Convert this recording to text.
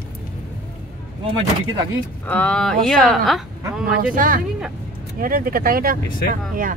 Mau maju dikit lagi? Iya. Ah, mau maju dikit lagi nggak? Ya udah dikit lagi dah. Bisa? Iya.